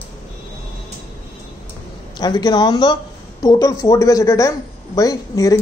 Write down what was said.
And we can on the total 4 devices at a time by nearing.